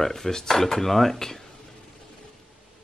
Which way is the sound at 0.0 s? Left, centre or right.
Centre.